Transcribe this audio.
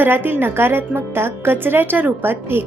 घरातील नकारात्मकता कचऱ्याच्या रूपात फेकू.